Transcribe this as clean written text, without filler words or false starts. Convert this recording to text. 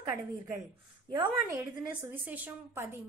கடவீர்கள். யோவான் எழுதின சுவிசேஷம்.